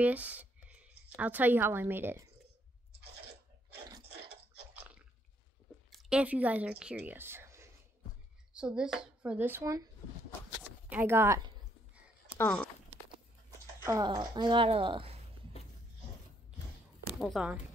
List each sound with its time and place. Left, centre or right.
0.0 s speech: centre
5.9 s speech: centre
10.6 s a sound: centre
12.4 s speech: centre
13.8 s speech: centre
17.2 s speech: centre